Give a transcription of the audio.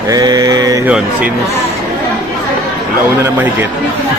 Eh, yun, since alauna na mahigit.